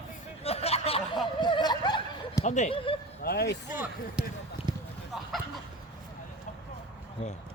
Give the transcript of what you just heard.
가운데. 나이스. 네.